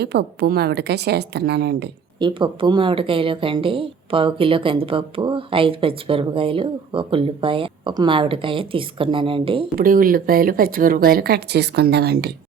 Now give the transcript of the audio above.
పప్పు మామిడికాయ చేస్తున్నానండి. ఈ పప్పు మామిడికాయలోకండి పావు కిలో కందిపప్పు, 5 పచ్చిమిరపకాయలు, ఒక ఉల్లిపాయ, ఒక మామిడికాయ తీసుకున్నానండి. ఇప్పుడు ఈ ఉల్లిపాయలు పచ్చిమిరపకాయలు కట్ చేసుకుందామండి.